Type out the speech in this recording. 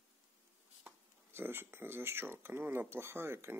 Защелка. Ну, она плохая, конечно.